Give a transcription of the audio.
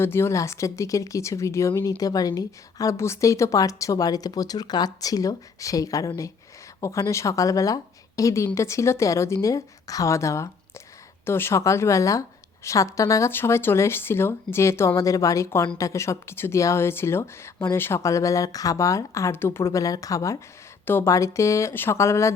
যদিও লাস্টের দিকের কিছু ভিডিও আমি নিতে পারিনি, আর বুঝতেই তো পারছো বাড়িতে প্রচুর কাজ ছিল সেই কারণে। ওখানে সকালবেলা এই দিনটা ছিল 13 দিনের খাওয়া দাওয়া। তো সকালবেলা 7টা নাগাদ সবাই চলে এসেছিলো, যেহেতু আমাদের বাড়ি কন্টাকে সব কিছু দেওয়া হয়েছিল, মানে সকালবেলার খাবার আর দুপুরবেলার খাবার। তো বাড়িতে সকালবেলা।